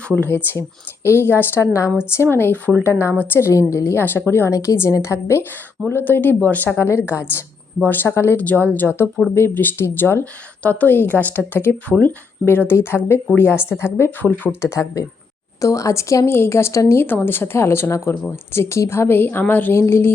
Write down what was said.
ফুল হয়েছে। এই গাছটার নাম হচ্ছে, মানে এই ফুলটার নাম হচ্ছে রেন লিলি। আশা করি অনেকেই জেনে থাকবে। মূলত এটি বর্ষাকালের গাছ। বর্ষাকালের জল যত পড়বে, বৃষ্টির জল, তত এই গাছটার থেকে ফুল বেরোতেই থাকবে, কুড়ি আসতে থাকবে, ফুল ফুটতে থাকবে। তো আজকে আমি এই গাছটা নিয়ে তোমাদের সাথে আলোচনা করব যে কিভাবে আমার রেন লিলি।